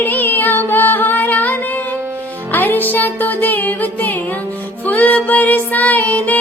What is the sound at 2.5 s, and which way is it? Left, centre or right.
Music, left.